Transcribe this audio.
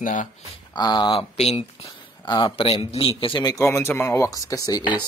Na paint friendly. Kasi may common sa mga wax kasi is